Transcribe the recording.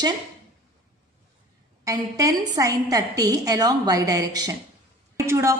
And 10 sin 30 along y direction. Magnitude of